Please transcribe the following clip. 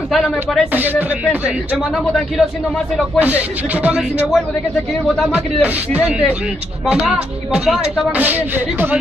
Tala, me parece que de repente le mandamos tranquilo siendo más elocuente. Discúlpame si me vuelvo de que se quiere votar Macri de presidente. Mamá y papá estaban calientes. El hijo.